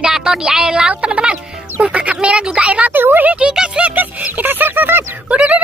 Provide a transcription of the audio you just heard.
Predator di air laut teman-teman. Kakap merah juga air laut. Wih, guys, lihat guys. Kita serang teman-teman. Waduh.